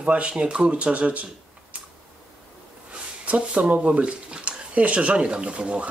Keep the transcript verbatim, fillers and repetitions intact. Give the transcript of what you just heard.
Właśnie kurcze rzeczy. Co to mogło być? Ja jeszcze żonie dam do powąchania.